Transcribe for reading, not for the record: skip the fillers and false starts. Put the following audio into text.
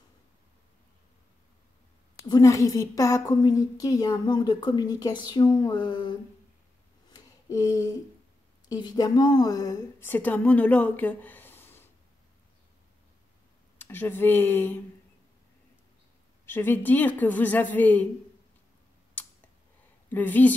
Vous n'arrivez pas à communiquer, il y a un manque de communication et évidemment, c'est un monologue. Je vais dire que vous avez le